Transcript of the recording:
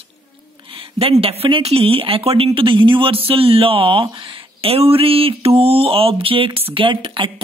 Then definitely according to the universal law, every two objects get attracted.